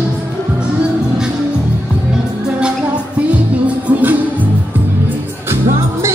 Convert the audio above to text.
And girl, I feel free.